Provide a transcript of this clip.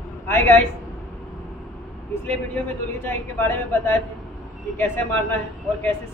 Hi guys, पिछले video में दुल्ही चाइल के बारे में बताए थे कि कैसे मारना है और कैसे।